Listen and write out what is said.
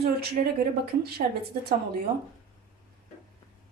Ölçülere göre bakın şerbeti de tam oluyor.